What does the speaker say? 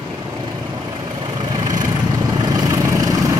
(no speech)